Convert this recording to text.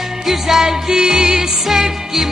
Güzeldi sevgim.